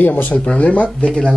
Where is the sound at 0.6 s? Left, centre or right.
Left.